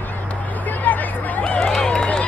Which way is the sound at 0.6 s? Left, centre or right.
Left.